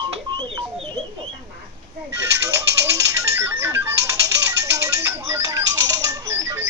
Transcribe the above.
或者是你拥有大麻，在我国都是犯法的。在这次揭发大量种植。